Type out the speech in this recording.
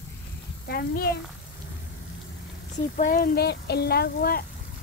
También, si pueden ver el agua.